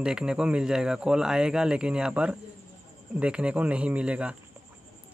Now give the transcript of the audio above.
देखने को मिल जाएगा। कॉल आएगा लेकिन यहाँ पर देखने को नहीं मिलेगा।